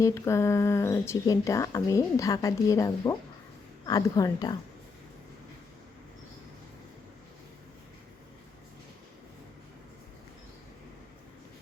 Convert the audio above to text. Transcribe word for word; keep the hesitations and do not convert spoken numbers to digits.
চিকেনটা আমি ঢাকা দিয়ে রাখবো আধ ঘন্টা।